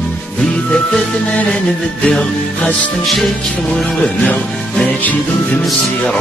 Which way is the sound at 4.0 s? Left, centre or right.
Centre.